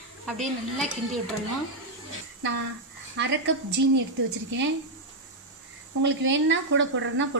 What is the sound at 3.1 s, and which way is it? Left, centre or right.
Speech, right.